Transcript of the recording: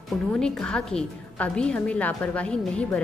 उन्होंने कहा कि अभी हमें लापरवाही नहीं।